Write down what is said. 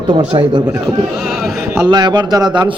তোমার শাহী দরবারে কবুল। আল্লাহ এবার যারা দান।